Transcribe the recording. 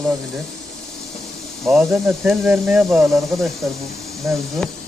Olabilir. Bazen de tel vermeye bağlı arkadaşlar bu mevzu.